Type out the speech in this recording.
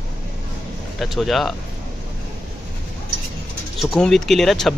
Touch हो जा। सुखुमवित की ले रहा।